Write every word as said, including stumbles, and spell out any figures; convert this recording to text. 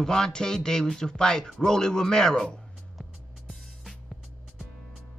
Gervonta Davis to fight Rolly Romero.